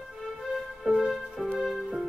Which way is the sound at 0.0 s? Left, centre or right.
Centre.